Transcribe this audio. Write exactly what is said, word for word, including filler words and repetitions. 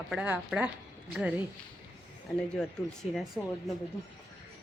આપણા આપણા ઘરે. અને જો તુલસીના છોડને બધું.